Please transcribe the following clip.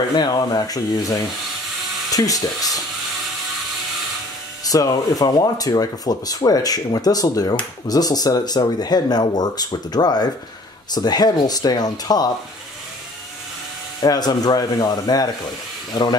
Right now I'm actually using two sticks. So if I want to, I can flip a switch, and what this will do is this will set it so the head now works with the drive. So the head will stay on top as I'm driving automatically. I don't